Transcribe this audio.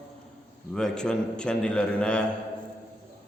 ve kendilerine.